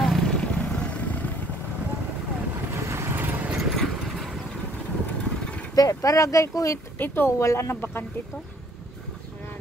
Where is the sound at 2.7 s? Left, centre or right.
Right.